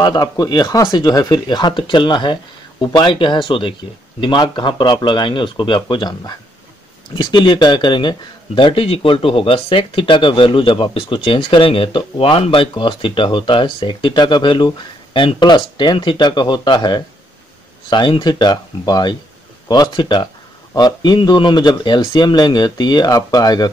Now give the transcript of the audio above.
बाद आपको यहाँ से जो है फिर यहाँ तक चलना है। उपाय क्या है सो देखिए, दिमाग कहाँ पर आप लगाएंगे उसको भी आपको जानना है। इसके लिए क्या करेंगे, that is equal to होगा सेक थीटा का वैल्यू, जब आप इसको चेंज करेंगे तो 1 by cos theta होता है सेक थीटा का value, and plus tan theta का होता है sine theta by cos theta, और इन दोनों में जब एलसीएम लेंगे तो ये आपका आएगा।